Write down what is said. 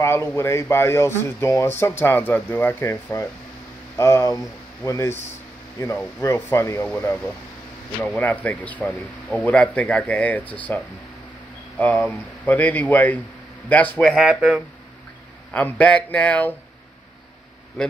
Follow what everybody else is doing. Sometimes I do. I can't front. When it's, you know, real funny or whatever. You know, when I think it's funny or what I think I can add to something. But anyway, that's what happened. I'm back now. Let